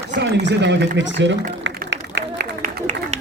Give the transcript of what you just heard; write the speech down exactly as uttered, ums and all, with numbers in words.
Sahnemize davet etmek istiyorum.